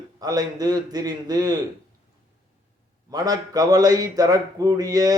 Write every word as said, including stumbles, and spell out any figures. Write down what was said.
அலைந்து திரிந்து மனக்கவலை தரக்கூடிய.